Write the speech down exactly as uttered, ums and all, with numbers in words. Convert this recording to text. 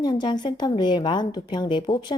현장 센텀 르엘 마흔두 평 내부 옵션.